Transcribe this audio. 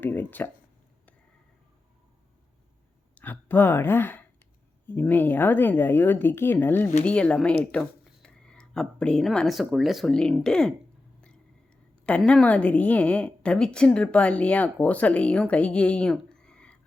வச்சா. அப்பாடா, இனிமேயாவது இந்த அயோத்திக்கு நல் விடியல் அமையட்டும் அப்படின்னு மனசுக்குள்ளே சொல்லின்ட்டு தன்னை மாதிரியே தவிச்சுன்னு இருப்பா இல்லையா கோசலையும் கைகேயும்.